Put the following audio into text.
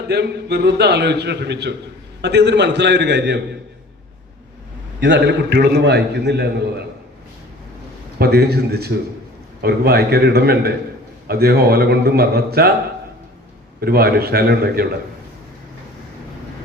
അദ്ദേഹം വെറുതെ ആലോചിച്ചു, വിഷമിച്ചു. അദ്ദേഹത്തിന് മനസ്സിലായ ഒരു കാര്യം, ഈ നാട്ടിലെ കുട്ടികളൊന്നും വായിക്കുന്നില്ല എന്നുള്ളതാണ്. അപ്പൊ അദ്ദേഹം ചിന്തിച്ചു, അവർക്ക് വായിക്കാൻ ഇടം വേണ്ടേ? അദ്ദേഹം ഓല കൊണ്ട് മറച്ച ഒരു വായനശാല ഉണ്ടാക്കി അവിടെ.